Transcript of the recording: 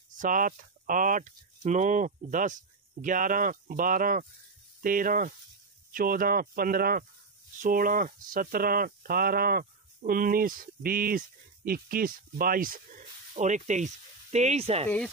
7, 8, 9, 10, 11, 12, 13, 14, 15, 16, 17, 18, 19, 20, 21, 22 और एक 23, 23 है। 23।